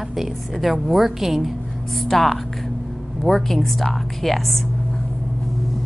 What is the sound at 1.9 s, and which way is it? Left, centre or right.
A woman's voice, centre.